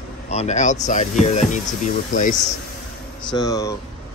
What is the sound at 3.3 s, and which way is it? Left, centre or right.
Speech, centre.